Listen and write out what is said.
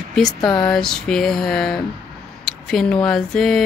Pistache، فيه noisette.